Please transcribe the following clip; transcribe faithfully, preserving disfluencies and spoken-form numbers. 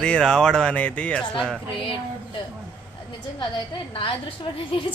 రావడం అనేది అసలు గ్రేట్ నిజంగా. అదైతే నా అదృష్టం అనేది.